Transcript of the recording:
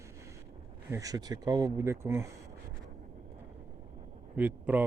Якщо цікаво буде кому, відправ.